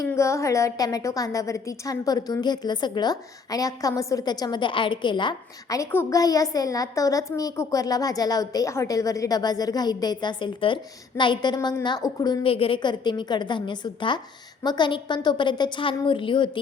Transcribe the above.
हिंग, हळद, टॅमॅटो, कांदावरती छान परतून घेतलं सगळं आणि अख्खा मसूर त्याच्यामध्ये ॲड केला. आणि खूप घाई असेल ना तरच मी कुकरला भाज्या लावते, हॉटेलवरती डबा जर घाईत द्यायचा असेल तर, नाहीतर मग ना उकडून वगैरे करते मी कडधान्यसुद्धा. मग कणिक पण तोपर्यंत छान मुरली होती.